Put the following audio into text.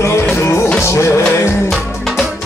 Duše.